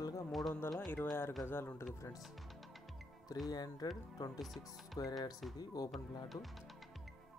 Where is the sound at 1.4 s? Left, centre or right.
Left.